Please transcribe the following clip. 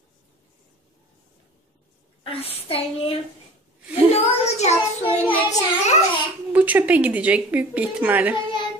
Aslanım. Bu ne olacak suyun içinde? Bu çöpe gidecek büyük bir ihtimalle.